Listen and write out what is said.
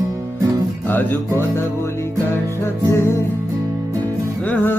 আজও কথা বলি কার সাথে?